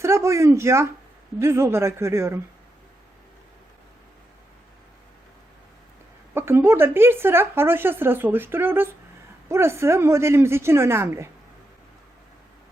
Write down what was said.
Sıra boyunca düz olarak örüyorum. Bakın burada bir sıra haroşa sırası oluşturuyoruz. Burası modelimiz için önemli.